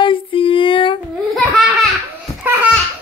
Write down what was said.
Здрасте.